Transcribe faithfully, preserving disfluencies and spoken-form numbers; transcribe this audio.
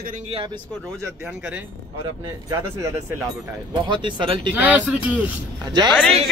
करेंगे आप इसको रोज अध्ययन करें और अपने ज्यादा से ज्यादा से लाभ उठाएं। बहुत ही सरल टीका है। जय श्री कृष्ण। जय।